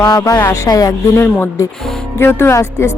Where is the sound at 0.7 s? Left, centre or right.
Left.